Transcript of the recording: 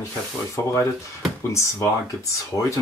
Für euch vorbereitet. Und zwar gibt es heute